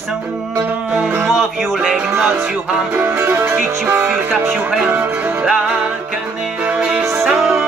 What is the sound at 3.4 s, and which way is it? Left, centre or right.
Music, right.